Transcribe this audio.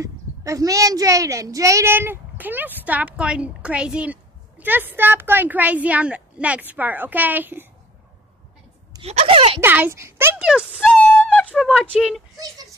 With me and Jaden. Jaden, can you stop going crazy? Just stop going crazy on the next part, okay? Okay, guys, thank you so much for watching. Please.